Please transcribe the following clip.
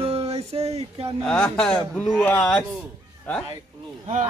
ऐसे ही क्या नाम है? Blue eyes. हाँ?